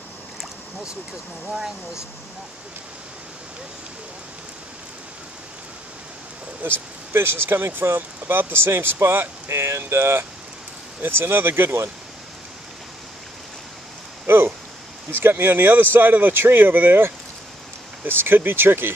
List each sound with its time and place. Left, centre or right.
6.6 s speech: right
7.2 s speech: right
14.2 s speech: right